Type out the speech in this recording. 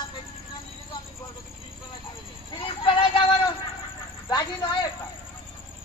ব্যাধি নয় এটা।